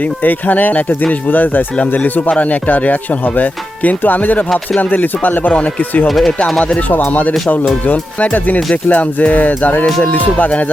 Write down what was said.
এইখানে একটা জিনিস বোঝাতে চাইছিলাম যে লিচু পাড়া নিয়ে একটা রিয়াকশন হবে, কিন্তু আমি যেটা ভাবছিলাম যে লিচু পারলে পরে অনেক কিছুই হবে, এটা আমাদেরই সব লোকজন। আমি একটা জিনিস দেখলাম যে যারা এসে লিচু বাগানে।